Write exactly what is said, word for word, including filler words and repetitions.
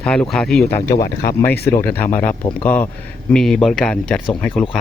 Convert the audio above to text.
ถ้าลูกค้าที่อยู่ต่างจังหวัดนะครับไม่สะดวกเดินทางมารับ ผมก็มีบริการจัดส่งให้คุณลูกค้า